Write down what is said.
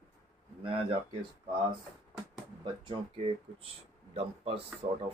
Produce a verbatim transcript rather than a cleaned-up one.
मैं आज आपके पास बच्चों के कुछ dumpers sort of.